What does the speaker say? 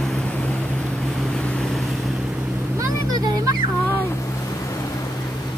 Mana itu dari mana?